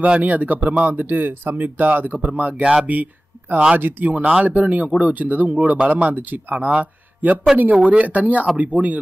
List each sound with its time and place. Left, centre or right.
0.0 s speech: right
6.8 s a sound: right
7.7 s speech: right